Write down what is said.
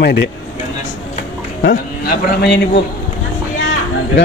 Dek? Hah? Apa namanya ini, Bu?